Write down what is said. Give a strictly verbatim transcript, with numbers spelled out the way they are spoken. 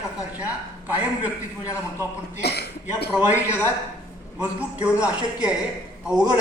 प्रकारच्या कायम व्यक्तित्व ज्याला म्हणतो आपण, ते या प्रवाही जगात मजबूत ठेवणं अशक्य आहे, अवघड.